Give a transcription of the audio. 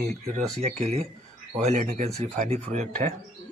रसिया के लिए oil and gas refinery project है।